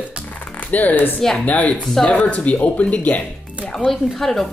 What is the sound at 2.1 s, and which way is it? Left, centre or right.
Speech, left.